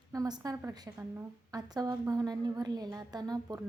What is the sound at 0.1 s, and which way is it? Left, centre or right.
Speech, right.